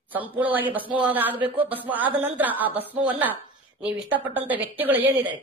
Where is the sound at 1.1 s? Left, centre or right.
Centre.